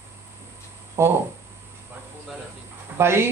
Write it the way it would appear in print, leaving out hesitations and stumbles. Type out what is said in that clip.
Oh. By.